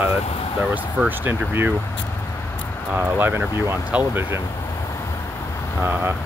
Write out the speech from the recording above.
That was the first interview, live interview on television.